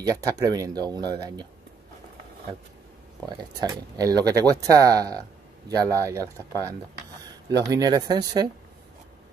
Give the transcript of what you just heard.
Ya estás previniendo uno de daño. Pues está bien. En lo que te cuesta ya la estás pagando. Los Inner Essence.